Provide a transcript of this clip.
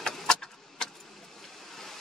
(no speech)